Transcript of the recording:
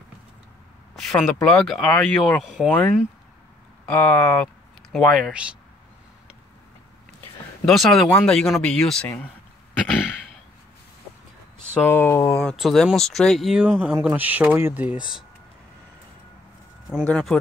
From the plug are your horn wires. Those are the ones that you're gonna be using. So to demonstrate you, I'm gonna show you this. I'm gonna put